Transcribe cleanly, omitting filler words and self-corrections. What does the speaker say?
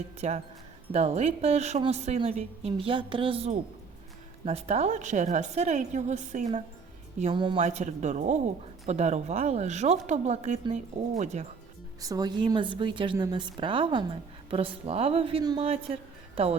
Життя. Дали першому синові ім'я Тризуб. Настала черга середнього сина. Йому матір в дорогу подарувала жовто-блакитний одяг. Своїми звитяжними справами прославив він матір та.